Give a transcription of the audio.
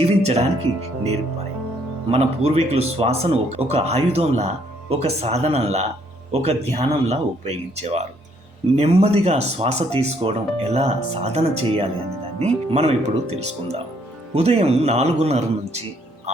జీవించడానికి నేర్పాయి. మన పూర్వీకులు శ్వాసను ఒక ఆయుధంలా, ఒక సాధనంలా, ఒక ధ్యానంలా ఉపయోగించేవారు. నెమ్మదిగా శ్వాస తీసుకోవడం ఎలా సాధన చేయాలి అనే దాన్ని మనం ఇప్పుడు తెలుసుకుందాం. ఉదయం 4:30 నుంచి